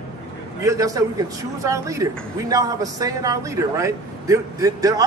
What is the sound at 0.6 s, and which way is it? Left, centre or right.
Speech, centre.